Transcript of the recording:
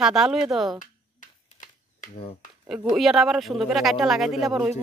সাদা আলু তো। ইয়াটা আবার সুন্দর করে কাইটা লাগাই দিলে আবার ওই।